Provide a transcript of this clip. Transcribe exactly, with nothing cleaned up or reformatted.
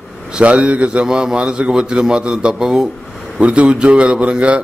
శారీరక శ్రమ, మానసిక ఒత్తిడి మాత్రం తప్పవు. వృత్తి ఉద్యోగాల పరంగా.